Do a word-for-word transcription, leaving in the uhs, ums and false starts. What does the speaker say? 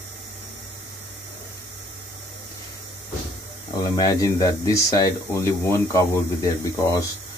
I will imagine that this side only one curve will be there because